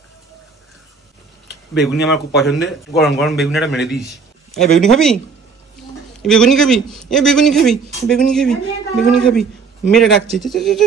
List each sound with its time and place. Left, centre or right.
1.8 s a man's voice: centre
6.2 s a man's voice: centre